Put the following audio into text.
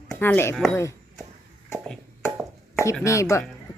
หน้าแหลกบ่เฮ้ย คลิปนี้บ่